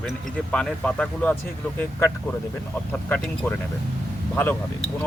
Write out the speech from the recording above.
এই যে পানের পাতাগুলো আছে এগুলোকে কাট করে দেবেন, অর্থাৎ কাটিং করে নেবেন ভালোভাবে। কোনো